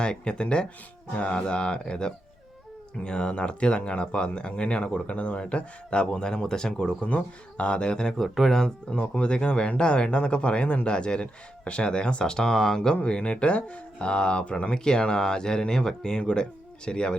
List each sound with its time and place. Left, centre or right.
0.0 s speech: left
5.4 s speech: left
7.0 s speech: left
8.2 s speech: centre
8.9 s speech: left
12.2 s speech: left
13.0 s speech: left
13.6 s speech: left